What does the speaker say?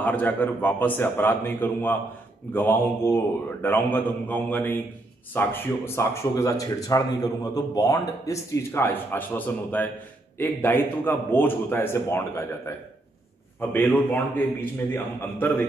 बाहर जाकर वापस से अपराध नहीं करूंगा, गवाहों को डराऊंगा धमकाऊंगा नहीं, साक्ष्यों के साथ छेड़छाड़ नहीं करूंगा। तो बॉन्ड इस चीज का आश्वासन होता है, एक दायित्व का बोझ होता है, इसे बॉन्ड कहा जाता है। अब बेल और बॉन्ड के बीच में यदि हम अंतर देखें।